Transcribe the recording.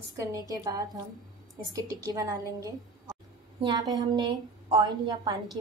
Mix करने के बाद हम इसकी टिक्की बना लेंगे। यहाँ पे हमने ऑयल या पानी की।